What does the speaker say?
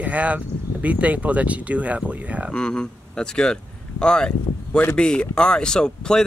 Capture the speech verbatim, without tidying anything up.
You have, and be thankful that you do have what you have. Mm-hmm. That's good. All right. Way to be. All right, so play